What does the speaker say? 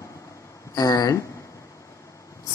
and